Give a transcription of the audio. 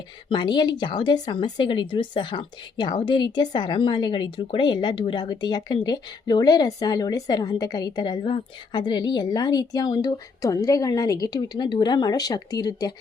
ಮನೆಯಲ್ಲಿ ಯಾವುದೇ ಸಮಸ್ಯೆಗಳಿದ್ರೂ ಸಹ, ಯಾವುದೇ ರೀತಿಯ ಸರಮಾಲೆಗಳಿದ್ರೂ ಕೂಡ ಎಲ್ಲ ದೂರ ಆಗುತ್ತೆ. ಯಾಕಂದರೆ ಲೋಳೆ ರಸ, ಲೋಳೆ ಸರ ಅಂತ ಕರೀತಾರಲ್ವ, ಅದರಲ್ಲಿ ಎಲ್ಲ ರೀತಿಯ ಒಂದು ತೊಂದರೆಗಳನ್ನ, ನೆಗೆಟಿವಿಟಿನ ದೂರ ಮಾಡೋ ಶಕ್ತಿ ಇರುತ್ತೆ.